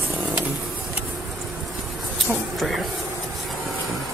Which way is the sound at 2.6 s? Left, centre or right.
Centre.